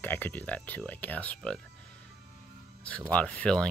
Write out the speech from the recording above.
I could do that too, I guess, but it's a lot of filling.